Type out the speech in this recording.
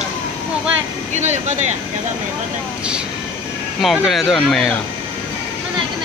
Hmâo quay. Hmâo kơ anai tuan mê.